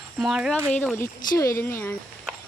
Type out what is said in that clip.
മഴ പെയ്ത് ഒലിച്ചു വരുന്നതാണ്.